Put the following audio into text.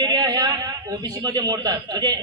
ह्या ओबीसी मध्ये मोडतात, म्हणजे.